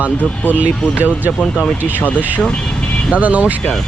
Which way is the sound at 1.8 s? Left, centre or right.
Right.